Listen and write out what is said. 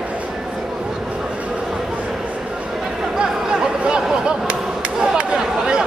Vamos, vamos, vamos. Vamos pra dentro, aí.